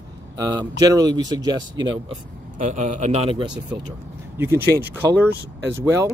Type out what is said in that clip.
Generally, we suggest, you know, a non-aggressive filter. You can change colors as well.